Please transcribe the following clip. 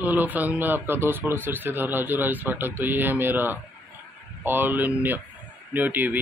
Hello friends, मैं आपका दोस्त पड़ोसी रिश्तेदार राजू राजेश पाठक। तो ये है मेरा all in new TV.